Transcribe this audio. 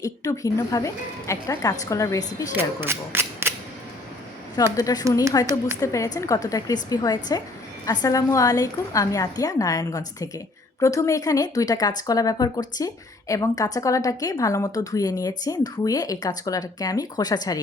একটু ভিন্নভাবে একটা কাঁচকলার রেসিপি শেয়ার করব। শব্দটা শুনেই হয়তো বুঝতে পেরেছেন কতটা ক্রিস্পি হয়েছে। আসসালামু আলাইকুম, আমি আতিয়া নারায়ণগঞ্জ থেকে। প্রথমে এখানে দুইটা কাঁচকলা ব্যবহার করছি এবং কাঁচা কলাটাকে ভালো মতো ধুয়ে নিয়েছি। ধুয়ে এই কাঁচকলাটাকে আমি খোসা ছাড়িয়ে